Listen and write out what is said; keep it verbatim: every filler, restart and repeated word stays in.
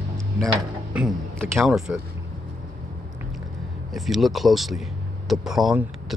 Now, the counterfeit, if you look closely, the prong, the